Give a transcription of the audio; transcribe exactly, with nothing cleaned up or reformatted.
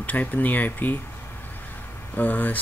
Type in the I P, uh,